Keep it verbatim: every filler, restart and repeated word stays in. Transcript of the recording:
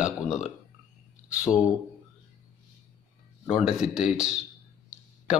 So don't hesitate.